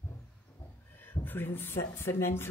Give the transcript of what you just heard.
For mental.